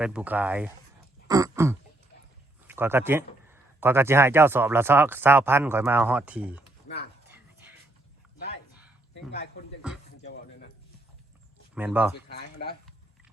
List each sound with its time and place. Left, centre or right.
0.0 s a man's voice: centre
1.3 s throat clearing: centre
2.6 s a man's voice: centre
6.8 s a sound: left
7.3 s music: centre
9.8 s a man's voice: centre
10.2 s a sound: left
11.7 s speech: centre
12.1 s speech: left